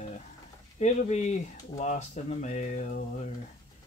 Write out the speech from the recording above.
It'll be lost in the mail or.